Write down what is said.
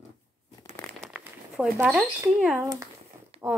Foi baratinha ela. Ó,